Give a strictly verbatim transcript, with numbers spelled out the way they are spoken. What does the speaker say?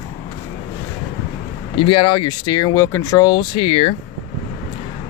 You've got all your steering wheel controls here.